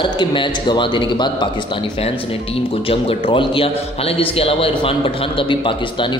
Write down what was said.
भारत के मैच गंवा देने के बाद पाकिस्तानी फैंस ने टीम को जमकर ट्रोल किया। हालांकि इसके अलावा इरफान पठान का भी पाकिस्तानी